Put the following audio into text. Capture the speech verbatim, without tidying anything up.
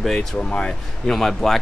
Baits or my, you know, my black.